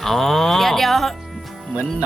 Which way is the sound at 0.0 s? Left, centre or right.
Centre.